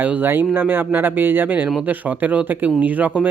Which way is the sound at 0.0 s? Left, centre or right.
Right.